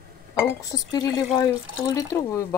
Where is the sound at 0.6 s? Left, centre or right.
Centre.